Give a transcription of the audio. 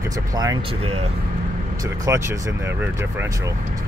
It's applying to the clutches in the rear differential.